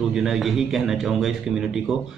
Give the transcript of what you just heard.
जो है यही कहना चाहूँगा इस कम्युनिटी को।